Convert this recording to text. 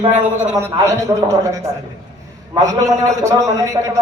ಹೋದ್ರೆ ಮತ್ತೆ ನಾವೇ ದೊಡ್ಡ ಸಾಧ್ಯ. ಮಗ್ಳು ಮನೆಯವ್ರು ಚಲೋ ಮನೆ ಕಟ್ಟ.